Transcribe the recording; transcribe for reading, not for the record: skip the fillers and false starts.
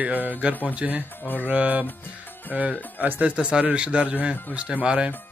घर पहुँचे हैं और आहिस्ता आहिस्ता सारे रिश्तेदार जो हैं वो इस टाइम आ रहे हैं।